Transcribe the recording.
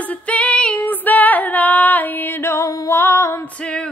The things that I don't want to.